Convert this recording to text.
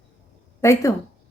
তাই তো?